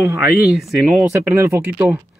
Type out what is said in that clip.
Ahí, si no se prende el foquito,